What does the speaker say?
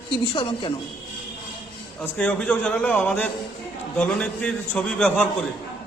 কি বিষয় এবং কেন? আজকে এই অভিযোগ জানালাম, আমাদের দলনেত্রীর ছবি ব্যবহার করে।